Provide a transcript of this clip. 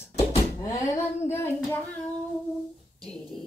And I'm going down.